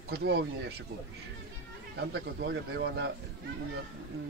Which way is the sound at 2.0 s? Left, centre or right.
Right.